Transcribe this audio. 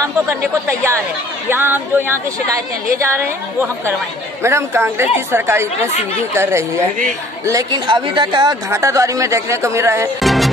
को करने को तैयार है। यहाँ हम जो यहाँ की शिकायतें ले जा रहे हैं वो हम करवाएंगे। मैडम, कांग्रेस की सरकार इतने सुविधा कर रही है, लेकिन अभी तक घाटाद्वारी में देखने को मिल रहा है।